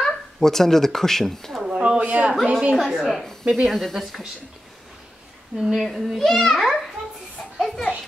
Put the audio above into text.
What's under the cushion? Oh yeah, maybe under this cushion. Anything there? Is it?